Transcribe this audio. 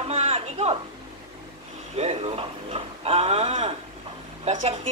Magigot. Yan, no? Ah, kasi.